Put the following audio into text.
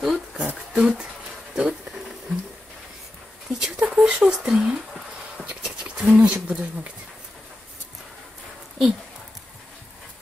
Тут как тут, тут как тут. Ты чё такой шустрый, а? Чик-чик-чик, твой носик буду жмакать. Эй.